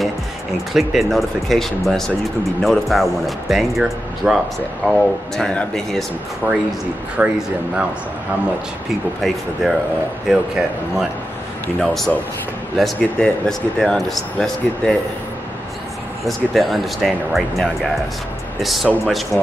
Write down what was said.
And click that notification button so you can be notified when a banger drops at all times. I've been hearing some crazy, crazy amounts on how much people pay for their Hellcat a month, you know. So let's get that understanding right now, guys. There's so much going